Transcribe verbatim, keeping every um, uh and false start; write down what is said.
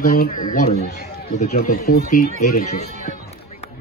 Waters with a jump of four feet eight inches.